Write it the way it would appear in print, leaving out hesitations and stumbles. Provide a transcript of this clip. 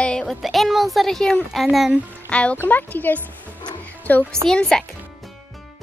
With the animals that are here, and then I will come back to you guys. So see you in a sec.